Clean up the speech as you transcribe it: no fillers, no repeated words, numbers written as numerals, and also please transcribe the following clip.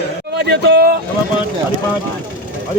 તો. 5.25, 5.5.